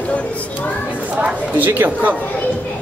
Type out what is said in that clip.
Ezekiel, come.